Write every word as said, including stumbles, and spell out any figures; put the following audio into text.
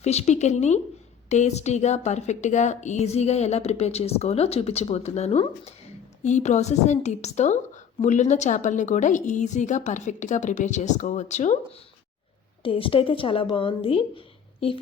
Fish పికిల్ని టేస్టీగా, పర్ఫెక్ట్గా, ఈజీగా ఎలా ప్రిపేర్ చేసుకోవాలో చూపించబోతున్నాను. ఈ ప్రాసెస్ అండ్ టిప్స్తో ముళ్ళున్న చేపల్ని కూడా ఈజీగా, పర్ఫెక్ట్గా ప్రిపేర్ చేసుకోవచ్చు. టేస్ట్ అయితే చాలా బాగుంది. ఈ.